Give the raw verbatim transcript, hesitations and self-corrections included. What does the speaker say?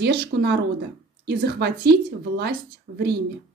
Поддержку народа и захватить власть в Риме.